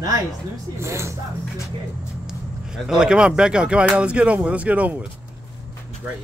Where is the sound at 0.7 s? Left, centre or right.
Right.